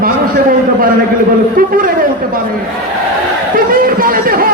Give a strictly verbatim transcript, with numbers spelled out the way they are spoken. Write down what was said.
মানুষে বলতে পারে না, এগুলো বলে কুকুরে বলতে পারে। কুকুর বলে দেহ।